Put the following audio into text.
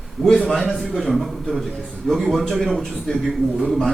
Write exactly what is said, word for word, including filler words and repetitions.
오에서 마이너스 일까지 얼마큼 떨어졌겠어? 여기 원점이라고 쳤을 때 여기 오, 여기.